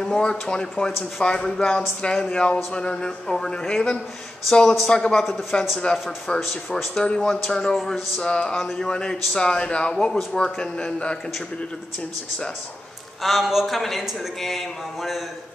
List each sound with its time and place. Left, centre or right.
0.0 s speech: centre
7.0 s speech: centre
13.2 s speech: centre